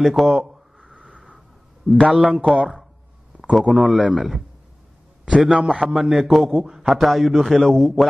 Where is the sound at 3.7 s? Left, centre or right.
Centre.